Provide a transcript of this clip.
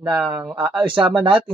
Isama natin.